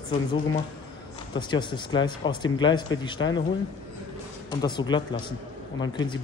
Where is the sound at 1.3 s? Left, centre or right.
Centre.